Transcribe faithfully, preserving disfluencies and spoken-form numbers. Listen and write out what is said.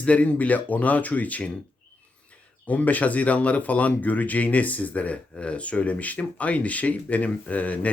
Sizlerin bile Onuachu için on beş Haziranları falan göreceğini sizlere e, söylemiştim. Aynı şey benim e,